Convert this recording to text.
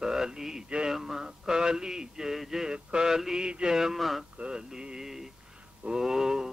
काली जय माँ काली जय जय काली जय माँ काली। ओ।